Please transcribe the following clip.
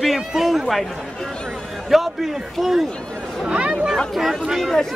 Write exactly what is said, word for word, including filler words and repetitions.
Being fooled right now. Y'all being fooled. I can't believe that shit.